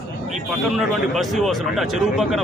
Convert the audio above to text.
ఈ పక్కన ఉన్నటువంటి బస్తీ వాసులు, అంటే ఆ చెరువు పక్కన.